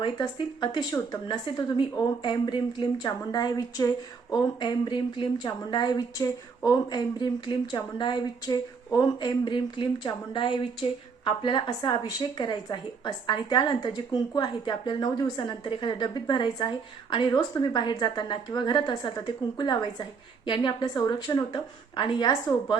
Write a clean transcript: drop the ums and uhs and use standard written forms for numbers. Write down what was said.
येत असतील अतिशय उत्तम, नसेल तर तुम्ही ओम ऐं ह्रीं क्लीं चामुंडाय विच्चे, ओम ऐं ह्रीं क्लीं चामुंडाय विच्चे, ओम ऐं ह्रीं क्लीं चामुंडाय विच्चे, ओम ऐं ह्रीं क्लीं चामुंडाय विच्चे आपल्याला असा अभिषेक करायचा आहे. आणि त्यानंतर जे कुंकू आहे ते आपल्याला 9 दिवसानंतर एखाद्या डबीत भरायचं आहे आणि रोज तुम्ही बाहेर जाताना किंवा घरात असाल तर ते कुंकू लावायचं आहे. यांनी आपलं संरक्षण होतं आणि यासोबत.